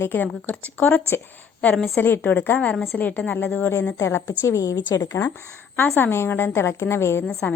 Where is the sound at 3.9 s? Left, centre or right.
Left.